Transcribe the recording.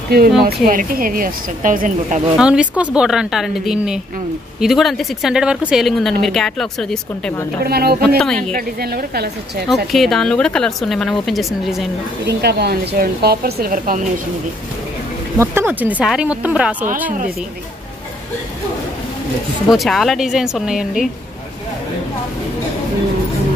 Pure mouse quality heavy వస్తుంది. 1000 బుట్ట border. అవును, విస్కోస్ బోర్డర్ అంటారండి దీన్ని. ఇది కూడా అంతే 600 వరకు సేలింగ్ ఉందండి మీరు క్యాటలాగ్స్ లో తీసుకుంటే మాత్రం. ఇప్పుడు మనం ఓపెన్ చేసిన డిజైన్ లో కూడా కలర్స్ వచ్చాయి. ఓకే, దానిలో కూడా కలర్స్ ఉన్నాయి మనం ఓపెన్ చేసిన డిజైన్ లో. ఇది ఇంకా బాగుంది చూడండి, copper silver combination. ఇది మొత్తం వచ్చింది శారీ మొత్తం బ్రాసో వచ్చింది ఇది. చాలా డిజైన్స్ ఉన్నాయండి.